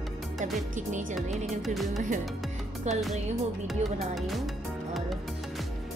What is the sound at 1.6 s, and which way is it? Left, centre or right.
Speech, centre.